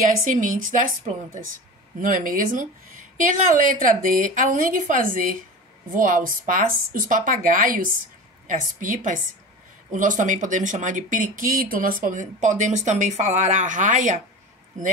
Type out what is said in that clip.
As sementes das plantas, não é mesmo? E na letra D, além de fazer voar os papagaios, as pipas, nós também podemos chamar de periquito, nós podemos também falar arraia, né?